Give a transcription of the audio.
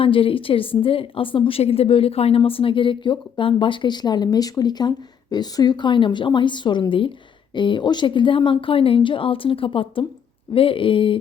Tencere içerisinde aslında bu şekilde böyle kaynamasına gerek yok. Ben başka işlerle meşgul iken suyu kaynamış ama hiç sorun değil. O şekilde hemen kaynayınca altını kapattım ve